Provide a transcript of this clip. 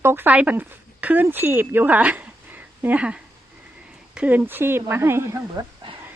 ตกใส่ผันคืนชีพอยู่ค่ะ เนี่ยค่ะ คืนชีพมาให้ ทั้งเบิด